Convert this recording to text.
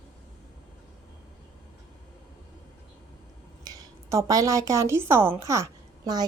ต่อไปรายการที่ 2 ค่ะ ราย